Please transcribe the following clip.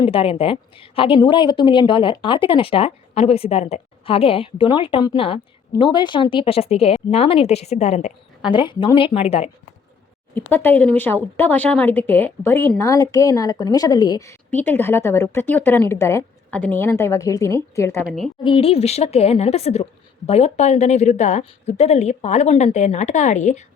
ಅಂತೆ. ಹಾಗೆ $150 ಮಿಲಿಯನ್ ಆರ್ಥಿಕ ನಷ್ಟ ಅನುಭವಿಸಿದ್ದಾರಂತೆ. ಹಾಗೆ ಡೊನಾಲ್ಡ್ ಟ್ರಂಪ್ನ ನೋಬೆಲ್ ಶಾಂತಿ ಪ್ರಶಸ್ತಿಗೆ ನಾಮನಿರ್ದೇಶಿಸಿದ್ದಾರಂತೆ, ಅಂದರೆ ನಾಮಿನೇಟ್ ಮಾಡಿದ್ದಾರೆ. 25 ನಿಮಿಷ ಉದ್ದ ಭಾಷಣ ಮಾಡಿದ್ದಕ್ಕೆ ಬರೀ 4 ನಿಮಿಷದಲ್ಲಿ ಪೀತಲ್ ಗೆಹ್ಲೋತ್ ಅವರು ಪ್ರತ್ಯುತ್ತರ ನೀಡಿದ್ದಾರೆ. ಅದನ್ನೇನಂತ ಇವಾಗ ಹೇಳ್ತೀನಿ, ಕೇಳ್ತಾ ಬನ್ನಿ. ಹಾಗೆ ಇಡೀ ವಿಶ್ವಕ್ಕೆ ನೆನಪಿಸಿದ್ರು, ಭಯೋತ್ಪಾದನೆ ವಿರುದ್ಧ ಯುದ್ಧದಲ್ಲಿ ಪಾಲ್ಗೊಂಡಂತೆ ನಾಟಕ ಆಡಿ.